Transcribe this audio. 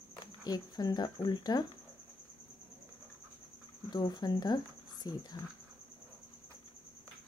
एक फंदा उल्टा, दो फंदा सीधा।